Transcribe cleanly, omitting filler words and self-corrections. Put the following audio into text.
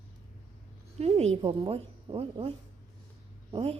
หวีผม โอ้ย โอ้ย โอ้ย โอ้ย